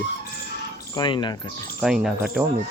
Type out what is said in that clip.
કંઈ ના ઘટે. કંઈ ના ઘટે હો મિત્રો.